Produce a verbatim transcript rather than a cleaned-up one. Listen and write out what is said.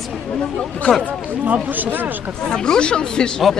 Как? Ну, обрушился же как. Обрушился же.